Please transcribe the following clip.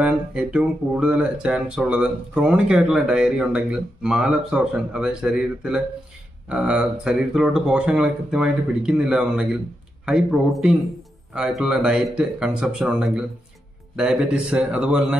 ഏറ്റവും കൂടുതൽ ചാൻസ് ഉള്ളത് ക്രോണിക് ആയിട്ടുള്ള ഡയറി ഉണ്ടെങ്കിൽ, മാലബ്സോർപ്ഷൻ, അതായത് ശരീരത്തിലോട്ട് പോഷകങ്ങളെ കൃത്യമായിട്ട് പിടിക്കുന്നില്ല എന്നുണ്ടെങ്കിൽ, ഹൈ പ്രോട്ടീൻ ആയിട്ടുള്ള ഡയറ്റ് കൺസപ്ഷൻ ഉണ്ടെങ്കിൽ, ഡയബറ്റീസ്, അതുപോലെ തന്നെ.